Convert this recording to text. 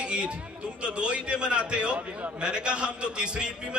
ईद, तुम तो दो ईदें मनाते हो। मैंने कहा हम तो तीसरी ईद भी।